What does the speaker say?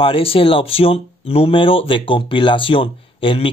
Aparece la opción número de compilación. En mi